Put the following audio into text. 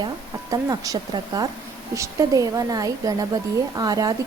അത്തം നക്ഷത്രക്കാർ ഇഷ്ടദേവനായി ഗണപതിയെ ആരാധിക്കുക.